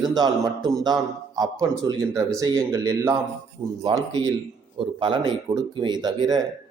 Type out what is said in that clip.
இருந்தால் மட்டும்தான் அப்பன் சொல்கின்ற விஷயங்கள் எல்லாம் உன் வாழ்க்கையில் ஒரு பலனை கொடுக்குமே தவிர.